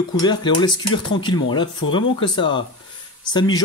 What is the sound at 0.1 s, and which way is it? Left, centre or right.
Speech, centre.